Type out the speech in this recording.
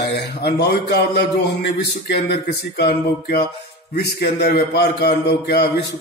अनुभविक का मतलब जो हमने विश्व के अंदर कृषि का अनुभव किया, विश्व के अंदर व्यापार का अनुभव किया, विश्व।